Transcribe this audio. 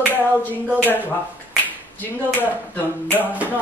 Bell, jingle bell rock, jingle bell, dun dun dun.